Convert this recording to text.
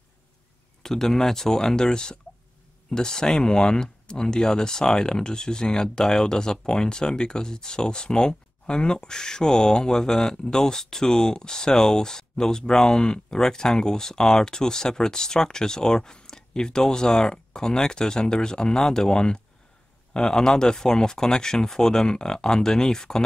to the metal, and there is the same one on the other side. I'm just using a diode as a pointer because it's so small. I'm not sure whether those two cells, those brown rectangles, are two separate structures or if those are connectors and there is another one, another form of connection for them underneath.